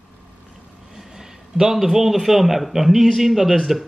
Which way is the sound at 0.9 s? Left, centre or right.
Centre.